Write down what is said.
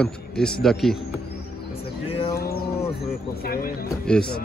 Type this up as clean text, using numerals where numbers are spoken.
Esse daqui. Esse aqui é o... Deixa eu ver qual que é. Esse.